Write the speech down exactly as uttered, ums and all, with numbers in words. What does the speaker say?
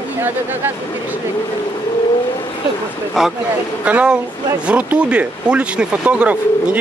А как вы перешли? А канал в Рутубе «Уличный фотограф».